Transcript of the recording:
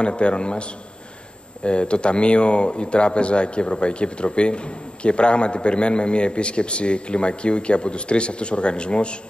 Εταίρων μας, το Ταμείο, η Τράπεζα και η Ευρωπαϊκή Επιτροπή, και πράγματι περιμένουμε μια επίσκεψη κλιμακίου και από τους τρεις αυτούς οργανισμούς.